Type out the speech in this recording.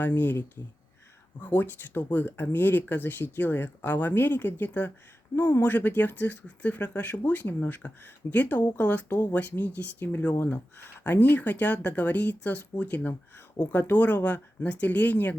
Америки. Хочет, чтобы Америка защитила их. А в Америке где-то, ну, может быть, я в цифрах ошибусь немножко, где-то около 180 миллионов. Они хотят договориться с Путиным, у которого население.